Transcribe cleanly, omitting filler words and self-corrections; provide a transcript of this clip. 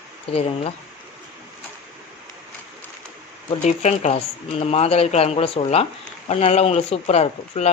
தெரியுதுங்களா? ஒரு different colours, இந்த மாதுளை கலர்னு கூட சொல்லலாம். பட் நல்லா உங்களுக்கு சூப்பராக இருக்கும். ஃபுல்லாக.